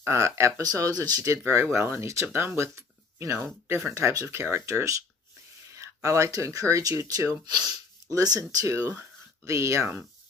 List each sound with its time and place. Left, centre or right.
0.0 s speech: right
0.6 s speech: right
1.2 s speech: right
7.4 s speech: right
8.6 s speech: right